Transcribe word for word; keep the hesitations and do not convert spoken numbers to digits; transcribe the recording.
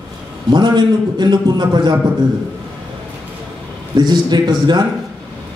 మనం ఎన్ను ఎన్నుకున్న ప్రజాప్రతినిధులు, లెజిస్లేటర్స్ కానీ.